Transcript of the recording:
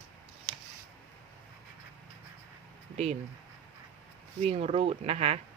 เด่น วิ่งรูดนะคะ